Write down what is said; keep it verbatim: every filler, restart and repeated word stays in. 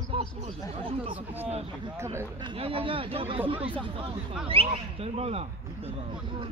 Kamerze. Nie, nie, nie, nie, Czerwona.